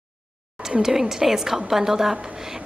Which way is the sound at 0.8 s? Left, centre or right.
Centre.